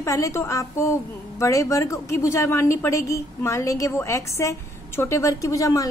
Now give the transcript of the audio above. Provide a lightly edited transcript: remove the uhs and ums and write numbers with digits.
पहले तो आपको बड़े वर्ग की भुजा माननी पड़ेगी, मान लेंगे वो x है, छोटे वर्ग की भुजा मान।